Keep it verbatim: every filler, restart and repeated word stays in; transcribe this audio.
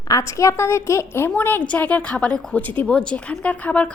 আজকে আপনাদেরকে এমন এক জায়গার খাবারের খোঁজ দিব যেখানকার খাবার।